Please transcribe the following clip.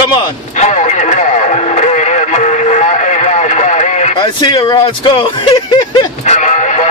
Come on. I see you, Roscoe.